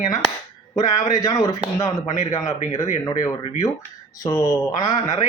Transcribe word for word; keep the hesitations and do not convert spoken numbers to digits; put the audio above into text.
ஒரு ஆவரேஜான ஒரு ஃபிலிம் தான் வந்து பண்ணியிருக்காங்க அப்படிங்கிறது என்னுடைய ஒரு ரிவ்யூ. ஸோ ஆனால் நிறைய.